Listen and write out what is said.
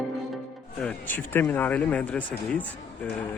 Evet, Çifte Minareli Medrese'deyiz.